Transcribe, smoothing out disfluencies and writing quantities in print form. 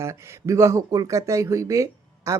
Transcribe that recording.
বিবাহ কলকাতায় হইবে।